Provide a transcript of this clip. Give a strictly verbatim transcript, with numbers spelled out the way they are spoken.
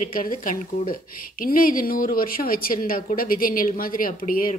இருக்கிறது கண்கூடு. இன்னும் இது நூறு வருஷம் வச்சுருந்தா கூட விதை நெல் மாதிரி அப்படியே இருக்கும்.